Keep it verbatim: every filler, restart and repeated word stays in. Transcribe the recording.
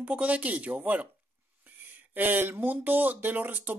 Un poco de aquello. Bueno, el mundo de los restos.